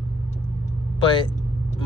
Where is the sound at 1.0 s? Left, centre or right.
Centre.